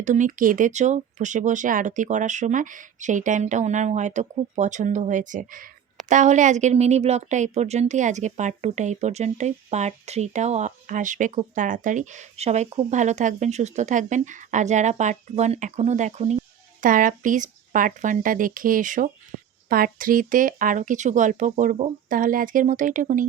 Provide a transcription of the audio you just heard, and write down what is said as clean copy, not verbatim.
তুমি কেঁদেছো বসে বসে আরতি করার সময়, সেই টাইমটা ওনার হয়তো খুব পছন্দ হয়েছে। তাহলে আজকের মিনি ব্লগটা এই পর্যন্তই। আজকে পার্ট 2টা এই পর্যন্তই। পার্ট 3টাও আসবে খুব তাড়াতাড়ি। সবাই খুব ভালো থাকবেন, সুস্থ থাকবেন। আর যারা পার্ট 1 এখনও দেখোনি তারা প্লিজ পার্ট 1টা দেখে এসো। পার্ট 3-তে আরও কিছু গল্প করব। তাহলে আজকের মতো এইটুকুনি।